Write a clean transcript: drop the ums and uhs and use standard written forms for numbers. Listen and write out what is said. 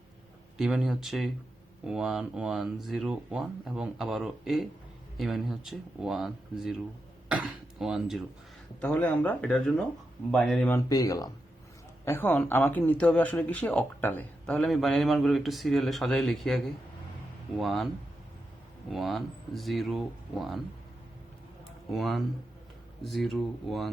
টি মানে হচ্ছে 1101 এবং আবারও এ, এ মানে হচ্ছে 1010। তাহলে আমরা এটার জন্য বাইনারি মান পেয়ে গেলাম। এখন আমাকে নিতে হবে আসলে কি সে অক্টালে। তাহলে আমি বাইনারি মানগুলো একটু সিরিয়ালে সাজাই লিখি আগে। 1 1 0 1 1 0 1।